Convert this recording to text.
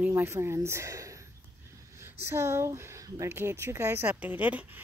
My friends. So I'm going to get you guys updated.